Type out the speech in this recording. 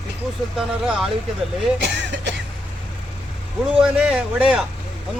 Tipu ಸುಲ್ತಾನರ ಆಳ್ವಿಕೆದಲ್ಲಿ ಉಳುವನೇ Odeya.